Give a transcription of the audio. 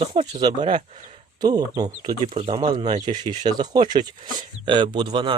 Захоче, забере, то, ну, тоді продам, але навіть якщо ще захочуть, бо 12.